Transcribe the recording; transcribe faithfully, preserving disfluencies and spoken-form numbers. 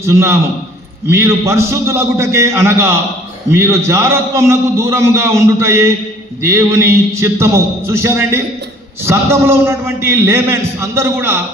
చున్నాము. మీరు పరిశుద్ధులగుటకే, అనగా మీరు జారత్వమునకు దూరముగా ఉండుటయే దేవుని చిత్తము. చూశారండి, సంఘములో ఉన్నటువంటి లేమెన్స్ అందరూ కూడా.